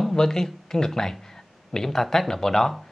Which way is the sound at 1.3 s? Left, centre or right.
Centre.